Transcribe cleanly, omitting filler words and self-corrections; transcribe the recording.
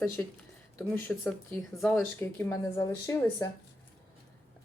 Тому що це ті залишки, які в мене залишилися.